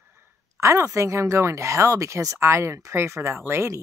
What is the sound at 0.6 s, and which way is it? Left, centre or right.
Speech, right.